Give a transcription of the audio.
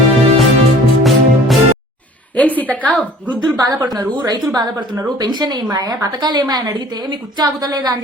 ఏం సీతక్క, వృద్ధులు బాధపడుతున్నారు, రైతులు బాధపడుతున్నారు, పెన్షన్ ఏమాయా, పథకాలు ఏమాయా అని అడిగితే మీకు ఉచ్చాగుతలేదా అని.